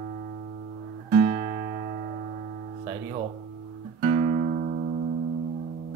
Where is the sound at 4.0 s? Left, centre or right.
Right.